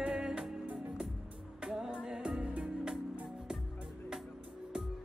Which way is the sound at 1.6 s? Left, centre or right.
Right.